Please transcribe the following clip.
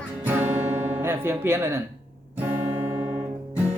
เนี่ยเสียงเพี้ยนเลยนั่น